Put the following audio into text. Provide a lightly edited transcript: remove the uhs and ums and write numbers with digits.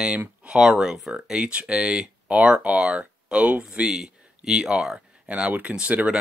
Name Harrover, Harrover, and I would consider it